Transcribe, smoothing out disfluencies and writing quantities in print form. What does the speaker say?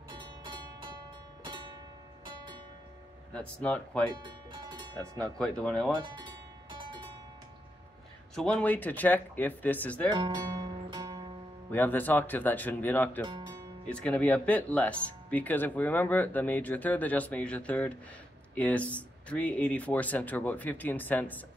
That's not quite the one I want. So one way to check if this is there, we have this octave that shouldn't be an octave. It's going to be a bit less, because if we remember the major third, the just major third is 384 cents, or about 15 cents.